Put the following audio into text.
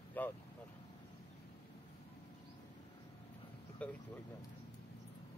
જાઓ. જોઈ.